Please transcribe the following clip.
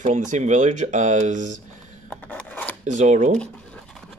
From the same village as Zoro.